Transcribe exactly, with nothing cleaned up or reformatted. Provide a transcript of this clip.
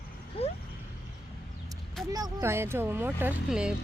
તો અહીંયા જો મોટર ને.